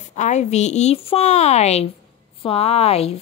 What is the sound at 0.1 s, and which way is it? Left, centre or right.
A woman's voice, left.